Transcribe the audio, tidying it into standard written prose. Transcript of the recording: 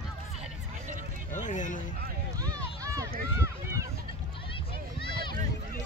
All right, Henry.